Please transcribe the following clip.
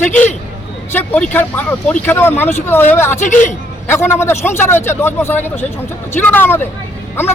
কি সে পরীক্ষা দেওয়ার মানসিকতা ওইভাবে আছে কি? এখন আমাদের সংসার হয়েছে, 10 বছর আগে তো সেই সংসারটা ছিল না আমাদের। আমরা।